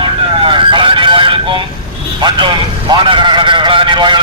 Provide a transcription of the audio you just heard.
கழக நிர்வாகிகளுக்கும் மற்றும் மாநகர கழக நிர்வாகிகளுக்கும்.